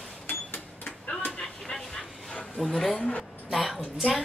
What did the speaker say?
오늘은 나 혼자.